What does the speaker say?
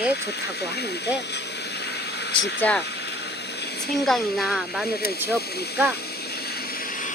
좋다고 하는데 진짜 생강이나 마늘을 지어보니까.